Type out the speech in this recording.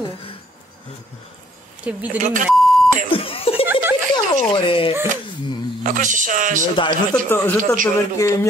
Che video di merda. Amore. Ma questo Dai, soltanto perché mi